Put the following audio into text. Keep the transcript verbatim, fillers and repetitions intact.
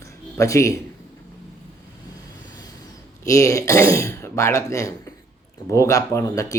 પછી એ બાળકને ભોગ આપવાનું નક્કી.